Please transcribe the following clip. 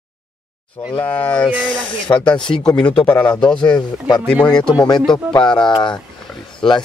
Faltan 5 minutos para las 12. Partimos en estos momentos para la